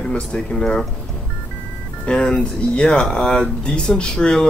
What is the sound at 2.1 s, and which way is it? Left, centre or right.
Speech, centre.